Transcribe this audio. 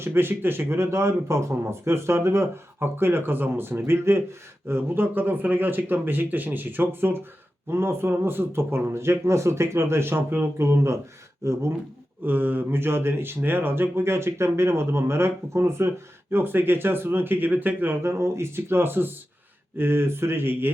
Beşiktaş'a göre daha iyi bir performans gösterdi ve hakkıyla kazanmasını bildi. Bu dakikadan sonra gerçekten Beşiktaş'ın işi çok zor. Bundan sonra nasıl toparlanacak? Nasıl tekrardan şampiyonluk yolunda bu mücadelenin içinde yer alacak? Bu gerçekten benim adıma merak bir konusu. Yoksa geçen sezonki gibi tekrardan o istikrarsız süreci